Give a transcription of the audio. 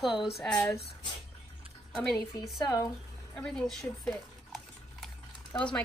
Clothes as a Minifee, so everything should fit. That was my